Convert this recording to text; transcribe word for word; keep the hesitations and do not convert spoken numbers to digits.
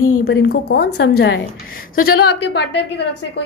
पर इनको कौन समझाए। तो चलो आपके पार्टनर की तरफ से कोई।